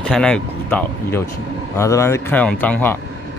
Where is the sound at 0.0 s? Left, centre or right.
Centre.